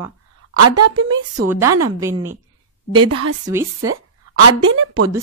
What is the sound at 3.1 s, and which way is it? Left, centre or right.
Speech, right.